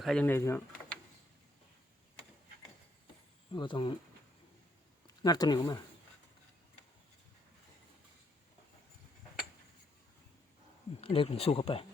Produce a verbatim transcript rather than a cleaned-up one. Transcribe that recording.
ไขจังไดพี่น้อง มันก็ต้อง งัดตัวนี้ออกมา เหล็กนี่สู้เข้าไป